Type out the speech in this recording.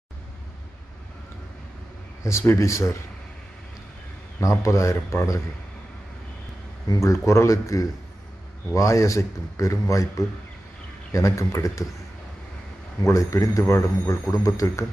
SPB sir, 40,000 பாடல்கள். உங்கள் குரலுக்கு வாயசைக்கும் பெரும் வாய்ப்பு எனக்கும் கிடைத்தது. உங்களை பிரிந்து வாழும் உங்கள் குடும்பத்திற்கும்.